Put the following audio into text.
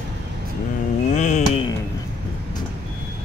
(no speech)